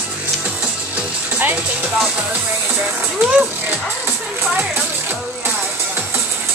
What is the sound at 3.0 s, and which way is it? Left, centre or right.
Music, right.